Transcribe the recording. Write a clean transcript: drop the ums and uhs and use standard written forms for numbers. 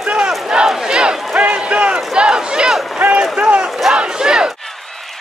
Don't shoot! Hands up! Don't shoot! Hands up! Don't shoot!